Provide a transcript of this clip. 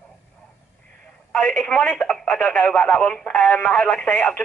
If I'm honest, I don't know about that one. Like I say, I've just